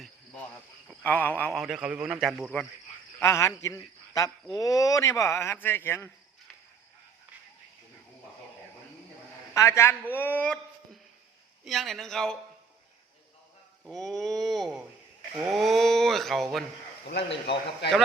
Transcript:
บ่ครับ เอา เดี๋ยวเขาไปเบิ่งนำจารย์บูดก่อน อาหารกินตับ โอ้ นี่บ่ อาหารแช่แข็ง อาจารย์บูด อิหยังเนี่ย นึ่งข้าว โอ้ โอ้ย ข้าวเพิ่น กำลังนึ่งข้าวครับ ใกล้